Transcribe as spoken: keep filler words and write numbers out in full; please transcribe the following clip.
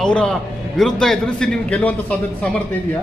ಅವರ ವಿರುದ್ಧ ಎದುರಿಸಿ ನೀವು ಗೆಲ್ಲುವಂತ ಸಾಧ್ಯತೆ, ಸಾಮರ್ಥ್ಯ ಇದೆಯಾ?